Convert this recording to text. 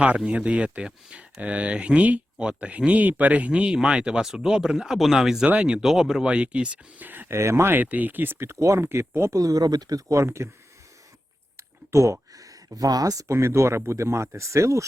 Гарні даєте гній, от гній, перегній, маєте вас удобрене, або навіть зелені добрива якісь, маєте якісь підкормки, попел ви робите підкормки, то вас помідора буде мати силу.